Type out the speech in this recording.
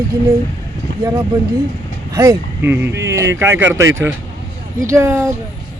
नाही, याला बंदी आहे. तुम्ही काय करता इथं? इथं.